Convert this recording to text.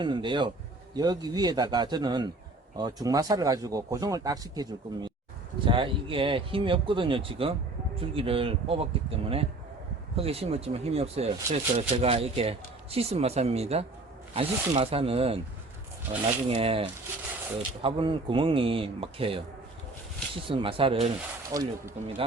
했는데요. 여기 위에다가 저는 중마사를 가지고 고정을 딱 시켜 줄 겁니다. 자, 이게 힘이 없거든요. 지금 줄기를 뽑았기 때문에 흙에 심었지만 힘이 없어요. 그래서 제가 이렇게 씻은 마사입니다. 안 씻은 마사는 나중에 그 화분 구멍이 막혀요. 씻은 마사를 올려줄 겁니다.